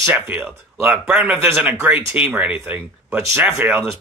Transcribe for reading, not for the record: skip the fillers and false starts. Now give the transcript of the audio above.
Sheffield. Look, Bournemouth isn't a great team or anything, but Sheffield is